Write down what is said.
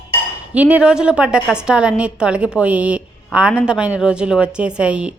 ఇన్ని రోజులు పడ్డ కష్టాలన్నీ తొలగిపోయాయి. ఆనందమైన రోజులు వచ్చేసాయి.